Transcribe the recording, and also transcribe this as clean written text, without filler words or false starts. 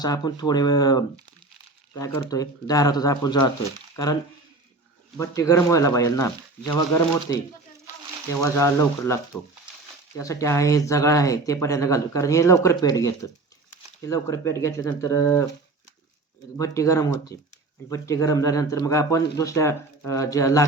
असं आपण थोडे वेळ काय करतोय, दारातच आपण जाळतोय, कारण भट्टी गरम व्हायला पाहिजे ना. जेव्हा गरम होते तेव्हा जाळ लवकर लागतो. त्यासाठी आहे जगाळ आहे ते पहिल्यांदा घालतो, कारण हे लवकर पेट घेतं. हे लवकर पेट घेतल्यानंतर भट्टी गरम होते आणि भट्टी गरम झाल्यानंतर मग आपण दुसऱ्या ज्या.